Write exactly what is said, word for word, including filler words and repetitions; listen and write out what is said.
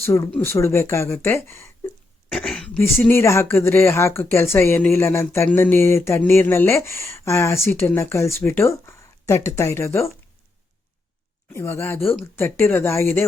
ಸುಡ್ ಸುಡಬೇಕಾಗತ್ತೆ. ಬಿಸಿ ನೀರು ಹಾಕಿದ್ರೆ ಹಾಕೋ ಕೆಲಸ ಏನೂ ಇಲ್ಲ. ನಾನು ತಣ್ಣ ನೀರು ತಣ್ಣೀರಿನಲ್ಲೇ ಆ ಹಸಿಟ್ಟನ್ನು ಕಲಿಸ್ಬಿಟ್ಟು ತಟ್ತಾ ಇರೋದು. ಇವಾಗ ಅದು ತಟ್ಟಿರೋದಾಗಿದೆ.